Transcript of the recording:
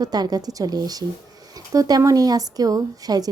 তো তার কাছে চলে আসি। তো তেমনই আজকেও সাইজে।